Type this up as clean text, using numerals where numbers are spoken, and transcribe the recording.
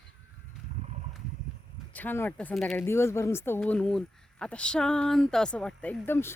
छान वाटतं संध्याकाळी. दिवसभर नुसतं ऊन ऊन, आता शांत असं वाटतं एकदम.